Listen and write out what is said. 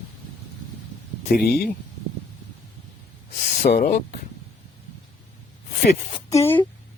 3, 40, 50.